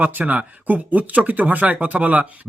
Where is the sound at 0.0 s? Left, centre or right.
Right.